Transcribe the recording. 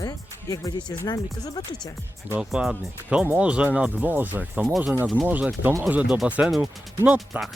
Jak będziecie z nami, to zobaczycie. Dokładnie. Kto może nad morze, kto może nad morze, kto może do basenu. No tak.